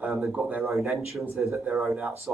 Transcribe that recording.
They've got their own entrance, there's their own outside.